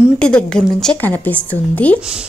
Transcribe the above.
ఇంటి దగ్గర నుంచే కనిపిస్తుంది.